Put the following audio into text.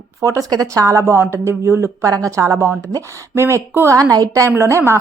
ఫొటోస్కి అయితే చాలా బాగుంటుంది, వ్యూ లుక్ పరంగా చాలా బాగుంటుంది. మేము ఎక్కువగా నైట్ టైంలోనే మా